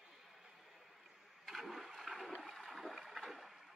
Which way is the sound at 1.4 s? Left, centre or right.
Centre.